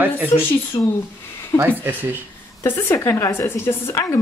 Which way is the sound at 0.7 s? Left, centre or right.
Left.